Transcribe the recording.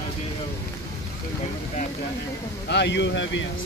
Ah, you have it.